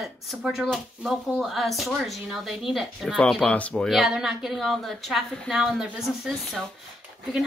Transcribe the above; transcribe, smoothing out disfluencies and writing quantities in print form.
Support your local stores. You know, they need it. If all possible, yeah. Yeah, they're not getting all the traffic now in their businesses. So if you're going to